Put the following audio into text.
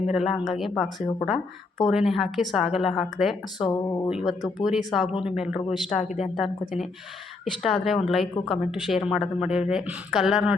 ಇರಲ್ಲ, ಹಂಗಾಗಿ ಬಾಕ್ಸಿಗೂ ಕೂಡ ಪೂರಿನೇ ಹಾಕಿ ಸಾಗೆಲ್ಲ ಹಾಕಿದೆ. ಸೊ ಇವತ್ತು ಪೂರಿ ಸಾಗು ನಿಮ್ಮೆಲ್ರಿಗೂ ಇಷ್ಟ ಆಗಿದೆ ಅಂತ ಅನ್ಕೋತೀನಿ. ಇಷ್ಟ ಆದರೆ ಒಂದು like, comment, share ಮಾಡೋದು ಮರೆಯದೆ. ಕಲರ್ ನೋಡಿ.